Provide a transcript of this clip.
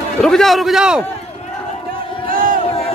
रुक जाओ, रुक जाओ।